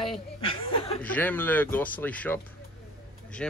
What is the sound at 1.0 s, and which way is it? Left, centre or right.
Speech, centre.